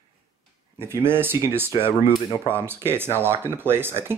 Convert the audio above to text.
If you miss, you can just remove it, no problems. Okay, it's now locked into place. I think